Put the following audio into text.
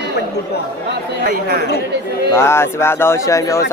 បាទ សេវាដូរចេញ។